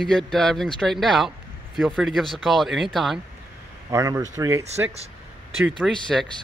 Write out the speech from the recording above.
You get everything straightened out, feel free to give us a call at any time. Our number is 386-236.